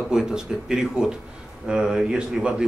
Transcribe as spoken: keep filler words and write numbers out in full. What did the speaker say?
Такой, так сказать, переход, если воды.